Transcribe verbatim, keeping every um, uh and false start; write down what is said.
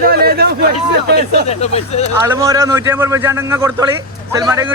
ആളും ഓരോ നൂറ്റി അമ്പത് രൂപ വെച്ചാണ്ട് ഇങ്ങ കൊടുത്തോളി. സൽമാനെ.